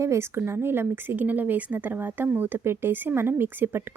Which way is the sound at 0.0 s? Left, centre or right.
Right.